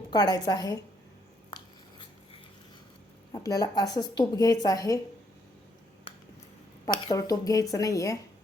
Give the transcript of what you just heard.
काढायचं आहे. आपल्याला असंच तूप घ्यायचं आहे, पातळ तूप घ्यायचं नाही आहे.